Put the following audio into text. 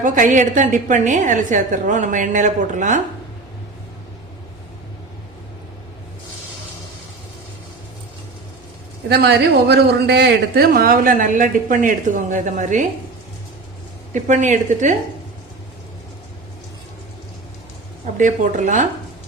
இப்போ கையை எடுத்து டிப் பண்ணி அதில் சேர்த்துடுறோம். நம்ம எண்ணெயில் போட்டுடலாம். இதை மாதிரி ஒவ்வொரு உருண்டையாக எடுத்து மாவில் நல்லா டிப் பண்ணி எடுத்துக்கோங்க. இதை மாதிரி டிப் பண்ணி எடுத்துட்டு அப்படியே போட்டுடலாம்.